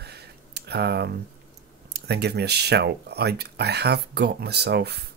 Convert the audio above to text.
Then give me a shout. I have got myself.